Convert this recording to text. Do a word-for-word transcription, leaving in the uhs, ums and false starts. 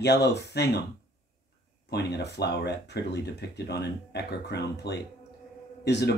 Yellow thingum, pointing at a floweret prettily depicted on an Ecker crown plate. Is it a